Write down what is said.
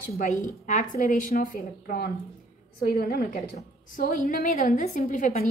By acceleration of electron. So இது வந்து நம்மளுக்கு கிடச்சிரும். ஸோ இன்னுமே இதை வந்து சிம்பிளிஃபை பண்ணி.